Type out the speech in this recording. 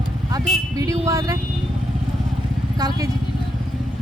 ಅದು ಬಿಡಿ ಹೂವು ಆದರೆ 1/4 ಕೆಜಿ.